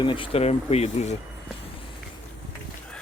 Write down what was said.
На 4 МПІ, друзі.